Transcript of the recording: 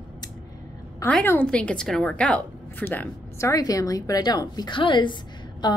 I don't think it's going to work out for them. Sorry, family, but I don't, because